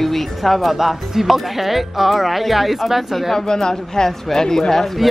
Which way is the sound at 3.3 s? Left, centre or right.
Left.